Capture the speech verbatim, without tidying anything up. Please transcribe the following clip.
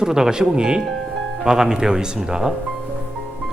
로다가 시공이 마감이 되어 있습니다.